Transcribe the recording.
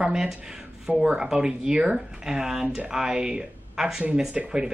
From it for about a year, and I actually missed it quite a bit.